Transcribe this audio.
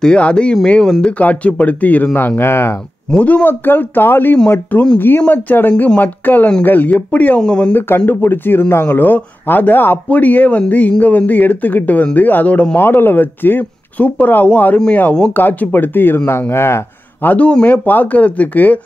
அதையுமே வந்து காட்சிப்படுத்தி இருந்தாங்க. முதுமக்கள் தாலி மற்றும் ஈமச்சடங்கு மட்கலன்கள் எப்படி அவங்க வந்து கண்டுபிடிச்சி இருந்தாங்களோ அதை அப்படியே வந்து இங்கே வந்து எடுத்துக்கிட்டு வந்து அதோட மாடலை வச்சு சூப்பராகவும் அருமையாகவும் காட்சிப்படுத்தி இருந்தாங்க. அதுவுமே பார்க்கறதுக்கு.